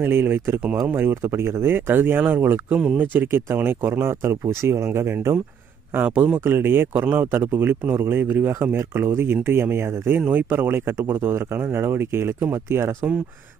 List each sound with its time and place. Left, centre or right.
0.0 s speech: right